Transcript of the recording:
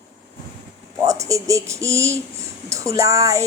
পথে দেখি ধুলায়।